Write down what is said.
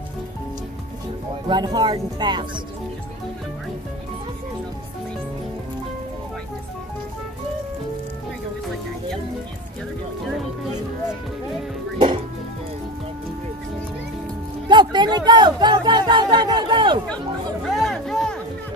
Run hard and fast. Go, Finley, go! Go, go, go, go, go, go! Run, run!